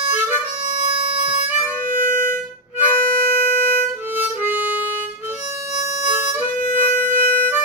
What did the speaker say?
(no speech)